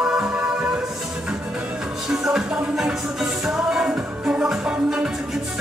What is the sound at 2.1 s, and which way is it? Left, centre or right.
Music, centre.